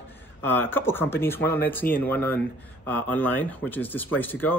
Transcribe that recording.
A couple companies, one on Etsy and one on online, which is Displays2Go.